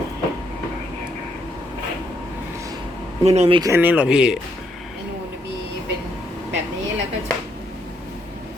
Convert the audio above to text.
เมนูมีแค่นี้เหรอพี่ เมนูมีเป็นแบบนี้แล้วก็ชุด